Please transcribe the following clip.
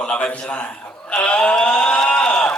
เราไปพิจารณาครับ เออ